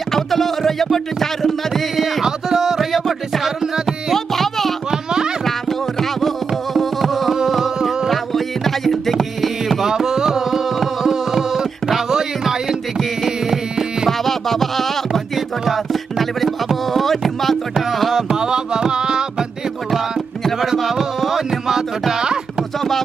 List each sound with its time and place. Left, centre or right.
0.1 s music: centre
2.2 s music: centre
2.8 s music: centre
8.1 s music: centre
9.8 s music: centre
10.4 s carnatic music: centre
12.6 s music: centre
14.0 s music: centre
17.8 s carnatic music: centre
18.4 s music: right
20.5 s music: centre